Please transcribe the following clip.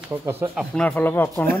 আছে আপোনাৰ ফালৰ পৰা অকণমান।